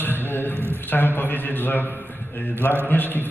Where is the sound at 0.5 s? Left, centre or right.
Right.